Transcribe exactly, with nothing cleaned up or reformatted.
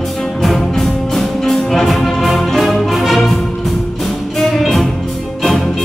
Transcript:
(no speech)